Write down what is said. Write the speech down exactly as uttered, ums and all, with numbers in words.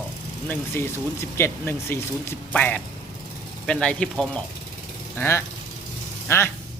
หนึ่งสี่ศูนย์ สิบเจ็ด หนึ่งสี่ศูนย์ สิบแปด เป็นอะไรที่พอเหมาะ นะฮะ ฮะ